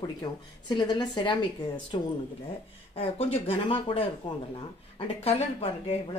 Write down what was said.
பிடிக்கும். சிலதெல்லாம் ceramic stone, இதில் கொஞ்சம் கனமாக கூட இருக்கும் அதெல்லாம். அந்த கலர் பாருங்கள் எவ்வளோ.